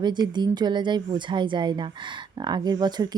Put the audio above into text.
যে দিন চলে যায় বোঝাই যায় না। আগের বছর কি।